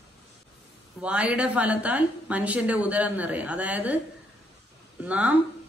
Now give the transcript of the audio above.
വായുടെ ഫലത്താൽ മനുഷ്യന്റെ ഉദരം നിറയും. അതായത് നാം